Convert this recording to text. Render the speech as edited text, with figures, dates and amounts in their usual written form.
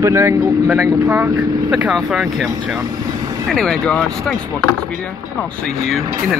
Menangle Park, Macarthur and Campbelltown. Anyway guys, thanks for watching this video, and I'll see you in the